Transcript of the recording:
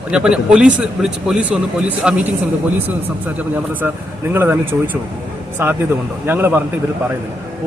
Police വിളിച്ച്, police വന്ന്, police ആ മീറ്റിംഗ് സമയത്ത് പോലീസ് സംസാരിച്ചപ്പോൾ ഞാൻ പറഞ്ഞു, സാർ, നിങ്ങൾ തന്നെ ചോദിച്ചു നോക്കൂ, സാധ്യത ഉണ്ടോ? ഞങ്ങൾ പറഞ്ഞിട്ട് ഇവർ പറയുന്നില്ല.